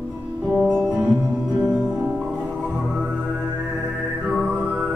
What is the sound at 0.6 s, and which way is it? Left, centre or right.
Music, right.